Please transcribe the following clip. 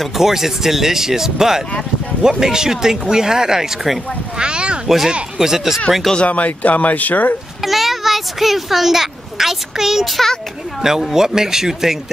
Of course, it's delicious, but what makes you think we had ice cream? I don't know. Was it the sprinkles on my shirt? Can I have ice cream from the ice cream truck? Now, what makes you think